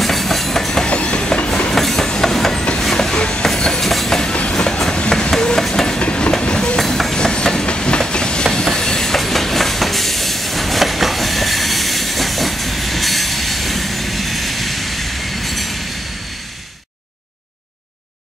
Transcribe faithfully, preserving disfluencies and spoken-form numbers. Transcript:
(no speech)